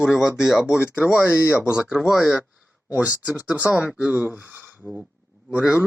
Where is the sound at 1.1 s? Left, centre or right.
Left.